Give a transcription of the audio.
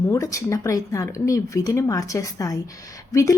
మూడు చిన్న ప్రయత్నాలు నీ విధిని మార్చేస్తాయి. విధి.